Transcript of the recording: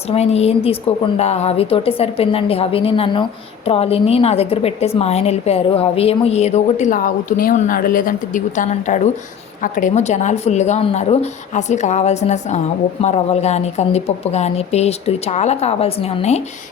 అవసరమైన ఏం తీసుకోకుండా హవితోటే సరిపోయిందండి. హవిని నన్ను ట్రాలీని నా దగ్గర పెట్టేసి మా ఆయన వెళ్ళిపోయారు. హవి ఏమో ఏదో ఒకటి లాగుతూనే ఉన్నాడు, లేదంటే దిగుతానంటాడు. అక్కడేమో జనాలు ఫుల్గా ఉన్నారు. అసలు కావాల్సిన ఉప్మా రవ్వలు కానీ, కందిపప్పు కానీ, పేస్ట్ చాలా కావాల్సినవి ఉన్నాయి.